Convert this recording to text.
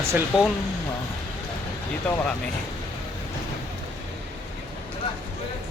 Cellphone. Oh. Dito marami.